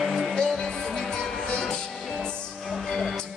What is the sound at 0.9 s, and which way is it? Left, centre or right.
Music, left.